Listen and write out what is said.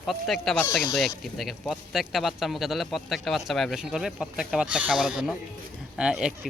প্রত্যেকটা বাচ্চা কিন্তু অ্যাক্টিভ। দেখেন প্রত্যেকটা বাচ্চার মুখে ধরলে প্রত্যেকটা বাচ্চা ভাইব্রেশন করবে, প্রত্যেকটা বাচ্চা খাবারের জন্য অ্যাক্টিভ।